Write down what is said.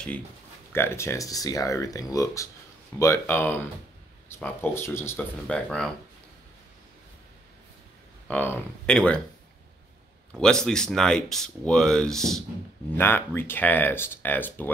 She got the chance to see how everything looks. But it's my posters and stuff in the background. Anyway, Wesley Snipes was not recast as Blade.